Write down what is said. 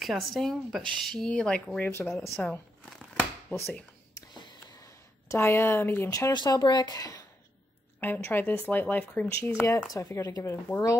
Disgusting, but she like raves about it, so we'll see. Daiya medium cheddar style brick. I haven't tried this Lightlife cream cheese yet, so I figured I'd give it a whirl.